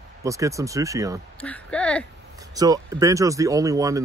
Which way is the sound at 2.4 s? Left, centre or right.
Centre.